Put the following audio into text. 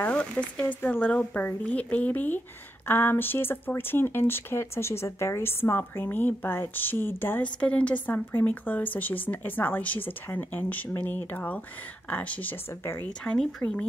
This is the little birdie baby. She is a 14-inch kit, so she's a very small preemie, but she does fit into some preemie clothes, so it's not like she's a 10-inch mini doll. She's just a very tiny preemie.